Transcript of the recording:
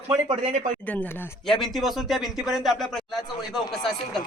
रुक्मणी पडद्याने निधन झालं. या भिंतीपासून त्या भिंतीपर्यंत आपल्या प्रश्नाचं वैभव कसं असेल.